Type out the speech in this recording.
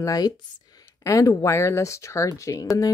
Lights and wireless charging.